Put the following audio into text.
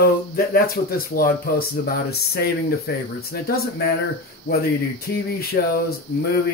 So that's what this vlog post is about, is saving to favorites. And it doesn't matter whether you do TV shows, movies.